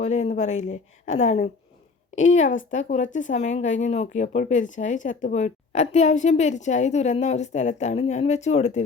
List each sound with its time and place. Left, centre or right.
0.0 s speech: left